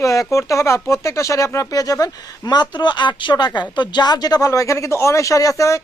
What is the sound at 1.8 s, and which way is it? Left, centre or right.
Speech, left.